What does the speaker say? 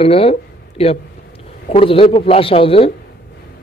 எப் கொடுத்துட்டு இப்போ ஃப்ளாஷ் ஆகுது.